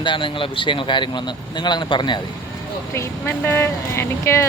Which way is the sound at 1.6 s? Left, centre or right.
Left.